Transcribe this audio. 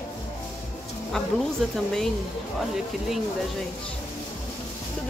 A blusa também, olha que linda, gente. Tudo.